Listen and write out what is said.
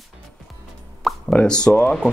Olha só,